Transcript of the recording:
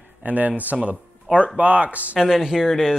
And then some of the art box. And then here it is.